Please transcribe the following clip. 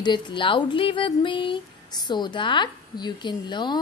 Read it loudly with me so that you can learn.